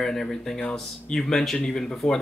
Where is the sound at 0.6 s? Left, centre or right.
Left.